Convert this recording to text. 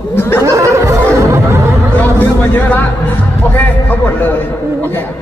เราเรื่องมาเยอะละโอเค เขาหมดเลย โอเค